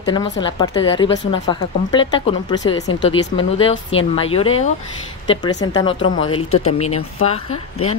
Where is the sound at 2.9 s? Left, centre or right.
Left.